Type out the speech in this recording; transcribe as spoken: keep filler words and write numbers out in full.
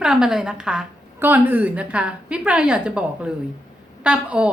ปลามาเลยนะคะ ก่อนอื่นนะคะ พี่ปลาอยากจะบอกเลย ตับอ่อน